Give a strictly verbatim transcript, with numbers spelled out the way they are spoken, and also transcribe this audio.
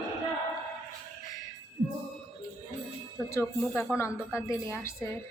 তো চোখ মুখ এখন অন্ধকার দিয়ে নিয়ে আসছে।